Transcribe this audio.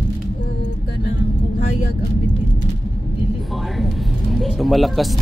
O kanang hayag ang bitin. Dili. So malakas.